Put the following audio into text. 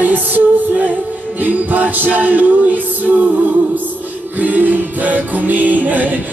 În suflet din pacea lui Iisus, cântă cu mine.